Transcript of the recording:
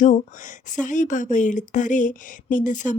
ಸಾಯಿಬಾಬಾ ಹೇಳುತ್ತಾರೆ, ನಿನ್ನ.